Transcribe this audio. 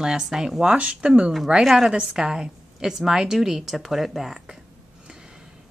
Last night washed the moon right out of the sky. It's my duty to put it back.